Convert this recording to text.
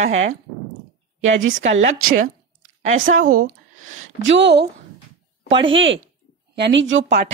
है या जिसका लक्ष्य ऐसा हो जो पढ़े, यानी जो पाठक।